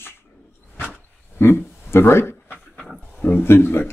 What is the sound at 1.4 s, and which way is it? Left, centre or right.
Speech, left.